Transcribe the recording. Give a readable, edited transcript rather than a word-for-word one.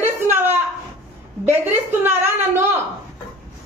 బెదిరిస్తున్నావా? బెదిరిస్తున్నారా నన్ను?